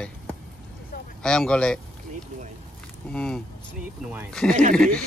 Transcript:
Ayam golek. Ni penuai.